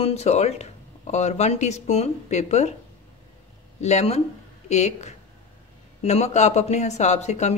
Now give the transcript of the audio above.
Salt और 1 teaspoon paper, lemon 1। नमक आप अपने हिसाब से कम।